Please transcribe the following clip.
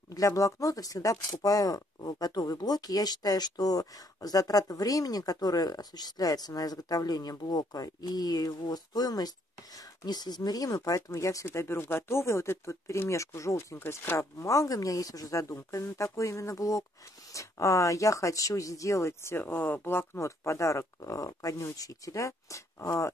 Для блокнота всегда покупаю готовые блоки. Я считаю, что затрата времени, которая осуществляется на изготовление блока, и его стоимость несоизмеримы, поэтому я всегда беру готовые. Вот эту вот перемешку желтенькой с крап-бумагой. У меня есть уже задумка на такой именно блок. Я хочу сделать блокнот в подарок ко Дню Учителя.